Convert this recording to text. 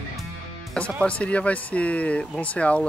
Essa parceria vão ser aulas.